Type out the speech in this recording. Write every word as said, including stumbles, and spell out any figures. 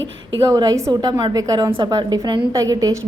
ಈಗ ರೈಸ್ ಊಟ ಮಾಡ್ಬೇಕಾದ್ರೆ ಒಂದು ಸ್ವಲ್ಪ ಡಿಫ್ರೆಂಟಾಗಿ ಟೇಸ್ಟ್.